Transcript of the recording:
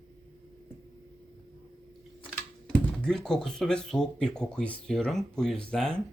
Gül kokusu ve soğuk bir koku istiyorum. Bu yüzden.